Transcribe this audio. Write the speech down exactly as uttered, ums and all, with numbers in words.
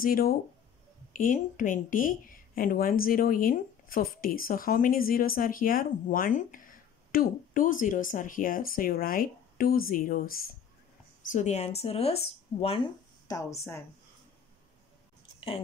zero in twenty and one zero in fifty. So how many zeros are here? one, two. Two zeros are here. So you write two zeros. So the answer is one thousand. And